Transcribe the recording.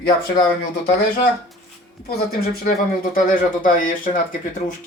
Ja przelałem ją do talerza. I poza tym, że przelewam ją do talerza, dodaję jeszcze natkę pietruszki.